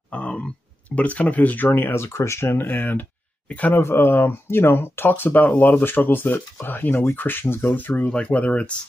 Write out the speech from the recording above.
But it's kind of his journey as a Christian, and it kind of, talks about a lot of the struggles that, we Christians go through, like whether it's